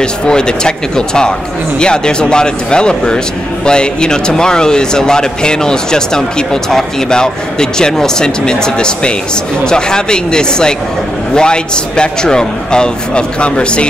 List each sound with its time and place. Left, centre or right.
0.0 s speech: centre